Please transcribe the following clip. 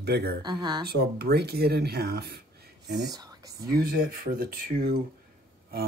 Bigger. So I'll break it in half and use it for the two.